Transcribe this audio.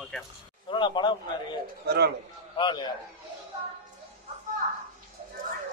Okay. சொல்லலாம், படம் எப்படி இருக்கு? பரவாயில்ல. பரவாயில்லையா?